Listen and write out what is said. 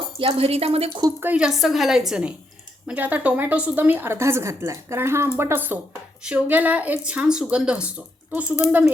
या भरितामध्ये खूप काही जास्त घालायचं नाही. म्हणजे आता टोमॅटोसुद्धा मी अर्धाच घातला आहे, कारण हा आंबट असतो. शेवग्याला एक छान सुगंध असतो, तो सुगंध.